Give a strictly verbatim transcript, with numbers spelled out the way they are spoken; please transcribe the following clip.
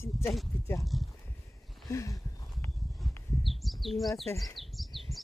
진짜 이쁘죠? 이 맛에.